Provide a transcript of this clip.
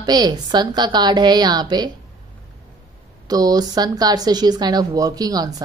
पे सन का कार्ड है यहाँ पे, तो सन कार्ड से she is kind of working on.